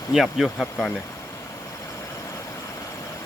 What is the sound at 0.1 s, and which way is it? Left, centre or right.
Speech, centre.